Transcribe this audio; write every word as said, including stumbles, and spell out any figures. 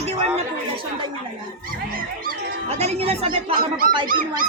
Deworm na po yan, sundan nyo na lang. Madali nyo lang sa vet para mapa five in one.